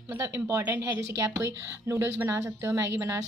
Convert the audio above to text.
मतलब इम्पॉर्टेंट है, जैसे कि आप कोई नूडल्स बना सकते हो, मैगी बना।